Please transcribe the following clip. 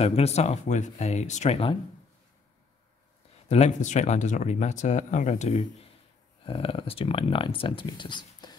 So we're going to start off with a straight line. The length of the straight line does not really matter. I'm going to do, let's do my 9 centimeters.